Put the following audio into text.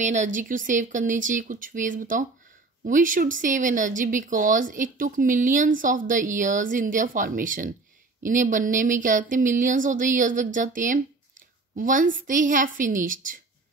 Energy क्यों save करनी चाहिए, कुछ वेज बताओ। We should save energy because it took millions of the years in their formation. इन्हें बनने में क्या लगते हैं, millions of the years लग जाते हैं। Once they have finished.